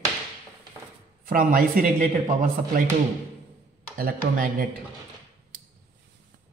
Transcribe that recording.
From IC regulated power supply to electromagnet.